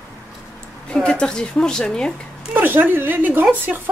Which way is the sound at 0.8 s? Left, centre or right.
Centre.